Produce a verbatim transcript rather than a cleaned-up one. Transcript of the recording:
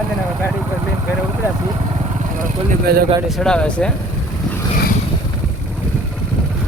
બાંધીને હવે ગાડી પર લઈને ઘરે ઉપડ્યા છીએ. અમારા કુલદીપભાઈ તો ગાડી ચડાવે છે.